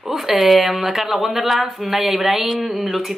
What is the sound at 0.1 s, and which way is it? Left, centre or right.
Speech, centre.